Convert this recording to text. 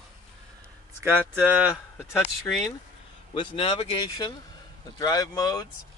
It's got a touchscreen with navigation, the drive modes.